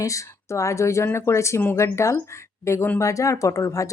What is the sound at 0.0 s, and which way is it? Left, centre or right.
A woman's voice, left.